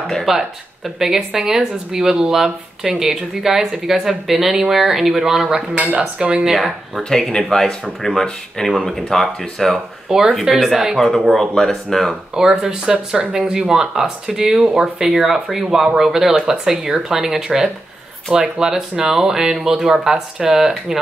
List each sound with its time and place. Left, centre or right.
0.0 s speech: centre; by 6.4 s right
6.4 s speech: centre
10.0 s speech: centre
12.1 s speech: centre